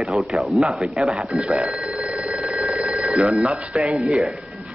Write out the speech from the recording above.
Hotel. Nothing ever happens there. You're not staying here.